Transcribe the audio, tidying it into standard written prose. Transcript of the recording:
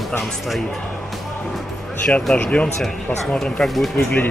Там стоит. Сейчас дождемся, посмотрим, как будет выглядеть.